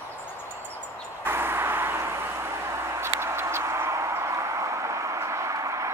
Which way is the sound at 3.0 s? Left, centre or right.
Right.